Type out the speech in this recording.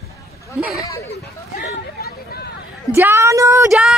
যা অনু যা।